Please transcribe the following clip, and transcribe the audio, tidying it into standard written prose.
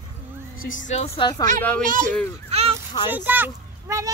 She still says I'm going to high school.